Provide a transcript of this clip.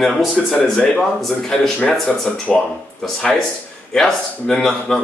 In der Muskelzelle selber sind keine Schmerzrezeptoren. Das heißt, erst wenn nach